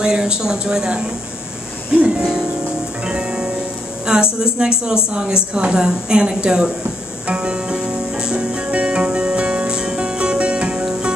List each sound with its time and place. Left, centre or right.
0.0 s a woman's voice: centre
1.9 s music: right
4.0 s a woman's voice: centre
7.2 s music: right